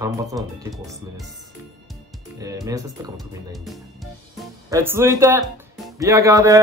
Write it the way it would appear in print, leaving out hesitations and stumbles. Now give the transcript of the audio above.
単発なんで結構おすすめです。面接とかも特にないんで。続いて、ビアガーデ。